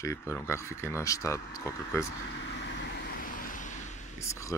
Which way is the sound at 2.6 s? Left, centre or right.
Left.